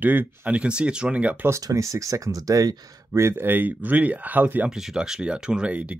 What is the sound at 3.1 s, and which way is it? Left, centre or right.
Speech, right.